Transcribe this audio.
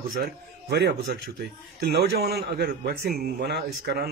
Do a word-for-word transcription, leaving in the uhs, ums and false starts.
बुजुर्ग वारियाह बुजुर्ग छो तुम। तेल नौजवानन अगर वैक्सीन वनान अस करान।